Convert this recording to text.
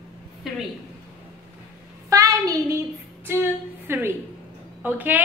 3. 5 minutes to 3. Okay?